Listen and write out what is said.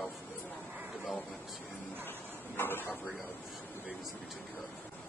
For the development and the recovery of the babies that we take care of.